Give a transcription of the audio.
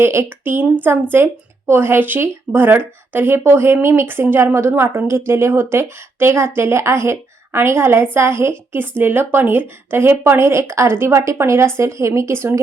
एक 3 चमचे पोह्याची भरड. तर हे पोहे मी मिक्सिंग जारमधून वाटून घेतलेले होते, ते घातलेले आहेत. आणि घालायचं आहे किसलेलं पनीर. तर हे पनीर एक अर्धी वाटी पनीर असेल, हे मी किसून.